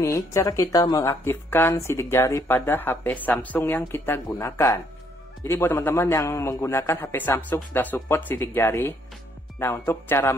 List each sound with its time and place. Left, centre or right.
0.0 s speech: centre